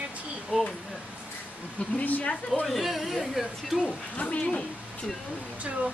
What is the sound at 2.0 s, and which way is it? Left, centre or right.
Speech, left.